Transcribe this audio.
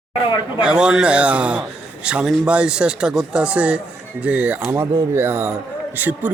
এবং শামীম ভাই চেষ্টা করতেছে যে আমাদের শিবপুর।